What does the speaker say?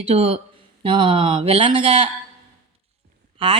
ఇటు విలన్గా.